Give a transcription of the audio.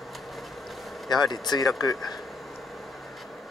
やはり墜落。